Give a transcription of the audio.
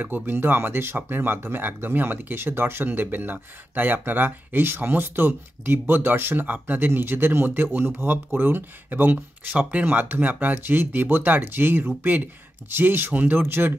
গোবিন্দ আমাদের স্বপ্নের মাধ্যমে একদমই আমাদেরকে এসে দর্শন দেবেন না। তাই আপনারা এই সমস্ত দিব্য দর্শন আপনাদের নিজেদের মধ্যে অনুভব করুন এবং স্বপ্নের মাধ্যমে আপনারা যেই দেবতার, যেই রূপের, যেই সৌন্দর্যের।